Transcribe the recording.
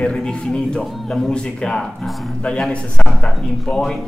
Ridefinito la musica dagli anni 60 in poi.